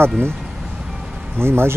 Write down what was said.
Né? Uma imagem.